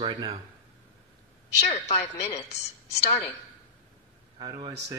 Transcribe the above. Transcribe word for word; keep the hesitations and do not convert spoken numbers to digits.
Right now. Sure, five minutes. Starting. How do I say?